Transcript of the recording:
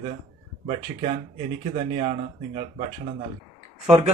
ഭക്ഷിക്കാൻ എനിക്ക് തന്നെയാണ് നിങ്ങൾ ഭക്ഷണം നൽകി. സ്വർഗ.